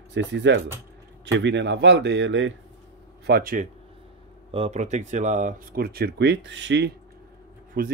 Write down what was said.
Sesizează. Ce vine în aval de ele face protecție la scurt circuit și.